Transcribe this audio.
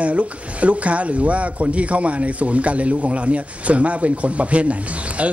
ลูกค้าหรือว่าคนที่เข้ามาในศูนย์การเรียนรู้ของเราเนี่ยส่วนมากเป็นคนประเภทไหน